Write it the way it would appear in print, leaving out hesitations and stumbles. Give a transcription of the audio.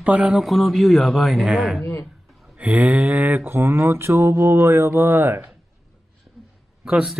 パラのこのビューやばいね。やばいね。へえ、この眺望はやばい。かつて。